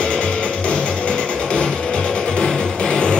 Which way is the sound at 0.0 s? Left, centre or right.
Left.